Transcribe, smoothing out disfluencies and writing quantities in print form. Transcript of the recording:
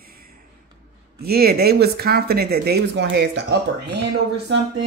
Yeah, they was confident that they was going to have the upper hand over something.